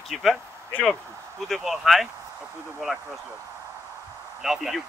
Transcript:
Keeper, two options. Put the ball high or put the ball across goal. Love that. If you